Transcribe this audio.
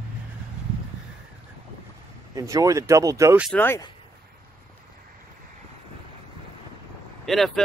Enjoy the double dose tonight. NFL.